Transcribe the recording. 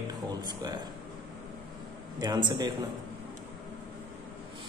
Whole square. ध्यान से देखना।